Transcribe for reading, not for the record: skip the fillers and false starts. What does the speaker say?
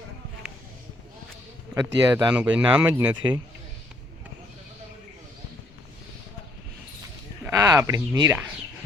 અત્યારે તો આનું કંઈ નામ જ નથી. આ આપણી મીરા.